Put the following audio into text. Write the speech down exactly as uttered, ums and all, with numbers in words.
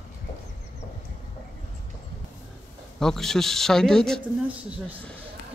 Welke zusters zijn dit? Birgit de Nessenzusters.